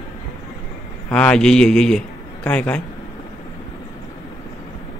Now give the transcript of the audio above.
हाँ यही है, यही है। कहाँ है, कहाँ है?